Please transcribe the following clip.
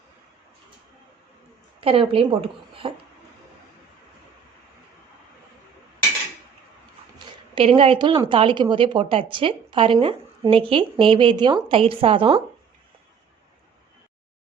கருவேப்பிலையும் போட்டுக்கோங்க. பெருங்காயத்தூள் நம்ம தாளிக்கும் போதே போட்டாச்சு. பாருங்கள், இன்றைக்கி நெய்வேத்தியம் தயிர் சாதம்.